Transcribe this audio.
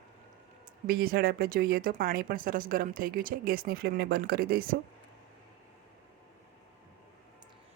બીજી સાઈડ આપણે જોઈએ તો પાણી પણ સરસ ગરમ થઈ ગયું છે. ગેસની ફ્લેમને બંધ કરી દઈશું.